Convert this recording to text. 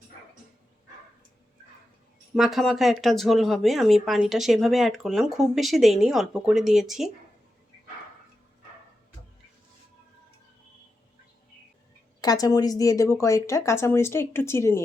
মাখা মাখা একটা ঝোল হবে। আমি পানিটা সেভাবে অ্যাড করলাম, খুব বেশি দেইনি, অল্প করে দিয়েছি। কাঁচামরিচ দিয়ে দেবো কয়েকটা। কাঁচামরিচটা একটু চিড়ে নিয়ে।